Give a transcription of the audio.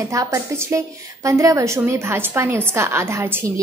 था, पर पिछले 15 वर्षों में भाजपा ने उसका आधार छीन लिया।